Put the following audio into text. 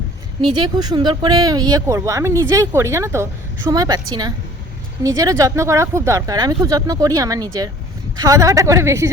নিজেই খুব সুন্দর করে ইয়ে করব। আমি নিজেই করি জানো তো, সময় পাচ্ছি না। নিজেরও যত্ন করা খুব দরকার। আমি খুব যত্ন করি আমার নিজের, খাওয়া দাওয়াটা করে বেশি।